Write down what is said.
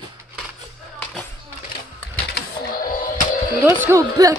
Let's go back.